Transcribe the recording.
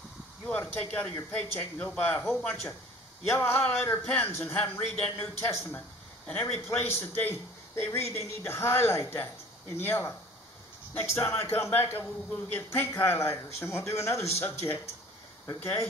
You ought to take out of your paycheck and go buy a whole bunch of yellow highlighter pens and have them read that New Testament. And every place that they read, they need to highlight that in yellow. Next time I come back, I will get pink highlighters and we'll do another subject. Okay?